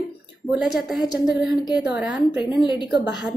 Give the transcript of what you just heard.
बोला जाता है चंद्र ग्रहण के दौरान प्रेग्नेंट लेडी को बाहर।